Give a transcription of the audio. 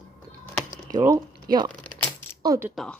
YOLO, 야, 됐다.